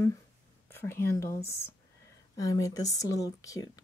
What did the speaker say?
For handles. I made this little cute